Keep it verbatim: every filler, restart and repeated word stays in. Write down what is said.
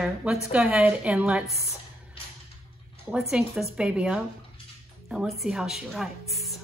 Let's go ahead and let's, let's ink this baby up and let's see how she writes.